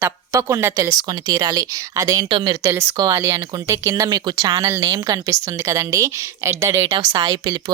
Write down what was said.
తప్పకుండా తెలుసుకొని తీరాలి. అదేంటో మీరు తెలుసుకోవాలి అనుకుంటే కింద మీకు ఛానల్ నేమ్ కనిపిస్తుంది కదండి, @SaiPilupu.